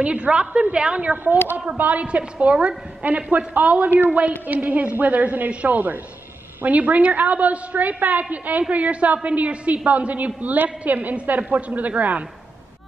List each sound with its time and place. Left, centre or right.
0.0 s a woman's voice: right
1.1 s a woman's voice: right